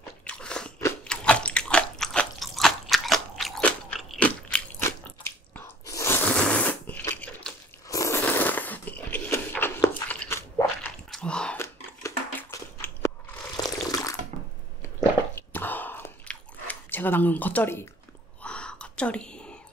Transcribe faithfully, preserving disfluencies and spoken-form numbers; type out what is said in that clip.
와. 제가 담근 겉절이. 와, 겉절이.